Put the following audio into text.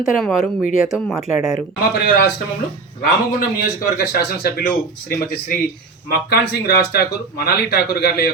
అనంతరం వారు మీడియాతో మాట్లాడారు. పరివార ఆశ్రమంలో రామగుండం నియోజకవర్గ శాసనసభ్యులు శ్రీమతి శ్రీ మక్కాన్ సింగ్ రాజ్ ఠాకూర్, మనాలి ఠాకూర్ గారి.